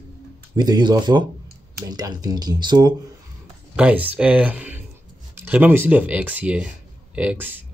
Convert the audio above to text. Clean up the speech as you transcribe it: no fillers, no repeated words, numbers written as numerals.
With the use of your mental thinking. So guys, remember we still have x here, x.